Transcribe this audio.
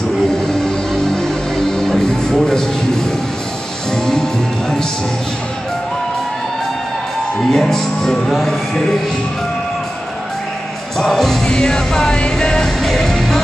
Und ich bin froh, dass ich hier bin. 37. Jetzt begreif ich, warum wir beide immer.